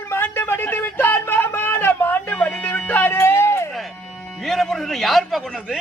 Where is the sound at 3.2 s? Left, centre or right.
Left.